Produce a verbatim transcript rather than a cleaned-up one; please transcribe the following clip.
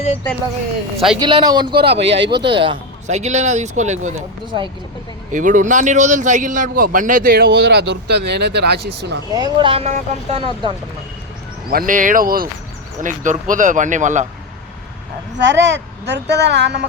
తెలియదు. సైకిల్ అయినా కొనుక్కోరా భయ్య, అయిపోతుందా? సైకిల్ అయినా తీసుకోలేకపోతే. వద్దు సైకిల్. ఇప్పుడు ఉన్న అన్ని రోజులు సైకిల్ నడుపుకో. బండి అయితే ఏడ పోదురా, దొరుకుతుంది. నేనైతే రాసిస్తున్నా. నేను కూడా ఆ నమ్మకంతోనే వద్దు అంటున్నా. బండి ఏడ పోదు, నీకు దొరికిపోతుంది బండి మళ్ళా. సరే, దొరుకుతుందని ఆ నమ్మకం.